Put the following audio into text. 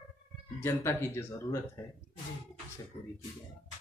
जनता की जो ज़रूरत है उसे पूरी की जाए।